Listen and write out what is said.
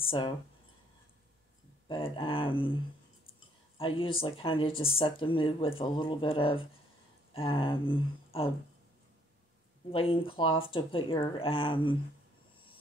So, but I usually kind of just set the mood with a little bit of a laying cloth to put your